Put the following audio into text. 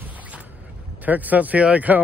Texas, here I come.